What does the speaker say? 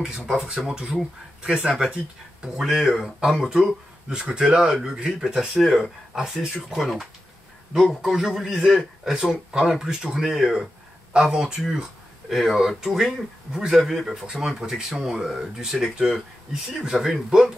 Qui sont pas forcément toujours très sympathiques pour rouler à moto. De ce côté-là, le grip est assez surprenant. Donc, comme je vous le disais, elles sont quand même plus tournées aventure et touring. Vous avez forcément une protection du sélecteur ici. Vous avez une bonne